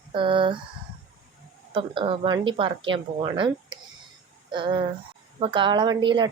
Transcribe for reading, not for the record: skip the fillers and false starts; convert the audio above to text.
ഇപ്പം വണ്ടി പാർക്ക് ചെയ്യാൻ പോവാണ്. അപ്പോൾ കാളവണ്ടിയിലാണ്.